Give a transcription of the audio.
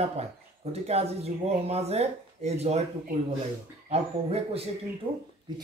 পায়। গতিকে আজি যুৱ সমাজে এই জয়টো কৰিব লাগিব। আৰু প্ৰভুৱে কৈছে কিন্তু।